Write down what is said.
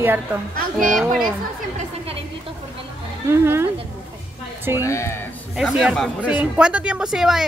Cierto. Aunque por eso siempre están calentitos porque les ponemos cosas del buffet. Sí, es cierto. Sí. ¿Cuánto tiempo se lleva?